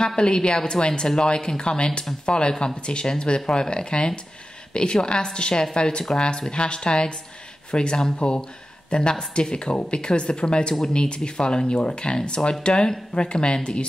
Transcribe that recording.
Happily be able to enter like and comment and follow competitions with a private account, but if you're asked to share photographs with hashtags, for example, then that's difficult because the promoter would need to be following your account. So I don't recommend that you